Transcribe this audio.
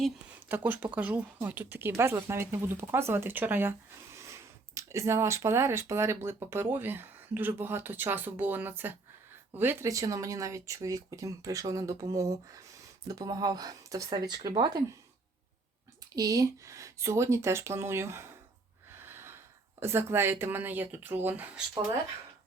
І також покажу, ой, тут такий безлад, навіть не буду показувати. Вчора я зняла шпалери, шпалери були паперові, дуже багато часу було на це витрачено. Мені навіть чоловік потім прийшов на допомогу, допомагав це все відшкрібати. І сьогодні теж планую заклеїти. У мене є тут рулон шпалер.